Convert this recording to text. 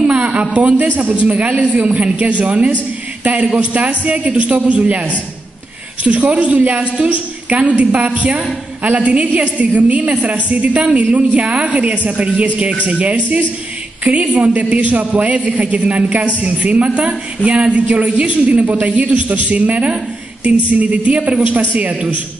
Απόντες από τις μεγάλες βιομηχανικές ζώνες, τα εργοστάσια και τους τόπους δουλειάς. Στους χώρους δουλειάς τους κάνουν την πάπια, αλλά την ίδια στιγμή με θρασίτητα μιλούν για άγριες απεργίες και εξεγέρσεις, κρύβονται πίσω από έβυχα και δυναμικά συνθήματα για να δικαιολογήσουν την υποταγή τους στο σήμερα, την συνειδητή απεργοσπασία τους.